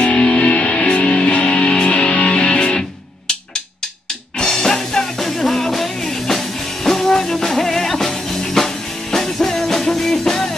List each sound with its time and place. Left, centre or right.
0.0 s music: left
4.4 s music: centre